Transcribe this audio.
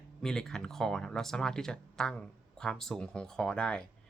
มีเหล็กขันคอนะครับเราสามารถที่จะตั้งความสูงของคอได้